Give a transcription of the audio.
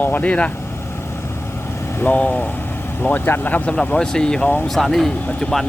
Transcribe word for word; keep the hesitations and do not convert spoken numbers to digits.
วันนี้นะ รอ รอจัดแล้วครับสำหรับร้อยสี่ของซานี่ปัจจุบัน.